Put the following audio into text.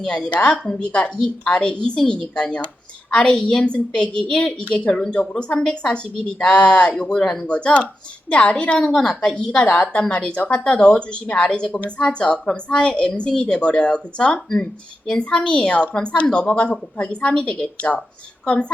아니라 공비가 2, R의 2승이니까요. R의 2m승 빼기 1, 이게 결론적으로 341이다. 요거라는 거죠. 근데 R이라는 건 아까 2가 나왔단 말이죠. 갖다 넣어주시면 R의 제곱은 4죠. 그럼 4의 m승이 돼버려요. 그쵸? 얘는 3이에요. 그럼 3 넘어가서 곱하기 3이 되겠죠. 그럼